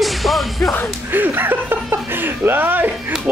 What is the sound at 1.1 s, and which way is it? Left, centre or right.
Speech, right.